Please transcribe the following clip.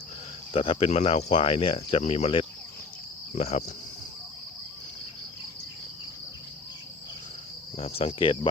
แต่ถ้าเป็นมะนาวควายเนี่ยจะมีเมล็ด นะครับ สังเกตใบ